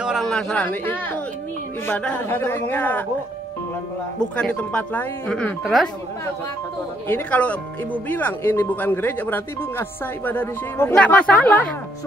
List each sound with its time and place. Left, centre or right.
0.0 s a sound: centre
0.6 s speech: left
4.2 s speech: centre
5.6 s speech: centre
7.1 s speech: centre